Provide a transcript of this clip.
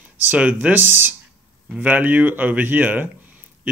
So this value over here